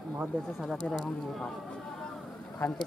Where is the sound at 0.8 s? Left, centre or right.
Left.